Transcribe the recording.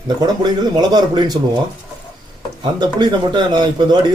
இந்த குடம்புளிங்கிறது மலபார் புளின்னு சொல்லுவோம். அந்த புளி நம்மகிட்ட நான் இப்போ இந்த வாட்டி.